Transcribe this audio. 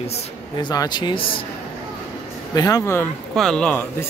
There's Archies. They have quite a lot. This